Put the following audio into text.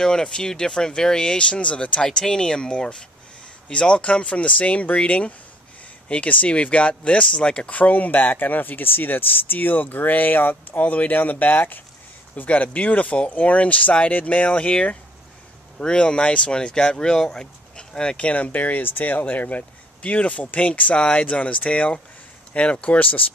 Showing a few different variations of the titanium morph. These all come from the same breeding. You can see we've got this is like a chrome back. I don't know if you can see that steel gray all the way down the back. We've got a beautiful orange-sided male here. Real nice one. He's got real, I can't unbury his tail there, but beautiful pink sides on his tail. And of course the